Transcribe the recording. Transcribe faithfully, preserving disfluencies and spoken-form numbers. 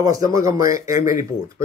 Basta manca a me e a mia nipote.